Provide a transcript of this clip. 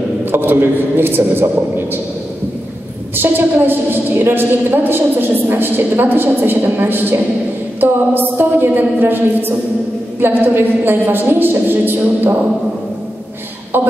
O których nie chcemy zapomnieć. Trzecioklasiści, rocznik 2016-2017 to 101 wrażliwców, dla których najważniejsze w życiu to